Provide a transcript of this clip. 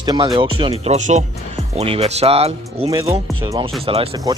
Sistema de óxido nitroso universal, húmedo. Se los vamos a instalar este coche.